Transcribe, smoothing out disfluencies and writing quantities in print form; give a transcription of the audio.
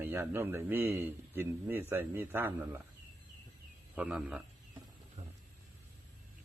ให้ญาติโยมได้มีกินมีใช้มีทานนั่นล่ะ เท่านั้นล่ะ ครับ